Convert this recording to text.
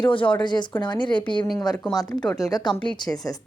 ఈ రోజు ఆర్డర్ చేసుకున్నవన్నీ రేపు ఈవినింగ్ వరకు మాత్రం టోటల్గా కంప్లీట్ చేసేస్తాను.